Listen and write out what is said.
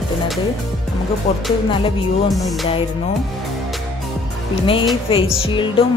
കിട്ടുന്നത്. നമുക്ക് പുറത്ത് നല്ല വ്യൂ ഒന്നും ഇല്ലായിരുന്നു. പിന്നെ ഈ ഫേസ് ഷീൽഡും.